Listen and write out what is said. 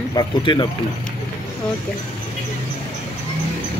Bakote na kuna. Ok.